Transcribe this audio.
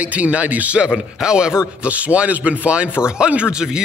1997. However, the swine has been fine for hundreds of years.